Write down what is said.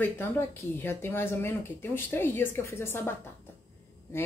Aproveitando aqui, já tem mais ou menos o quê? Tem uns 3 dias que eu fiz essa batata, né?